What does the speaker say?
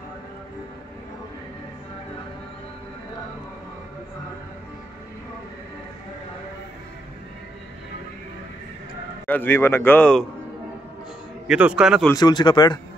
Guys, we wanna go. ये तो उसका है ना, तुलसी उलसी का पेड़।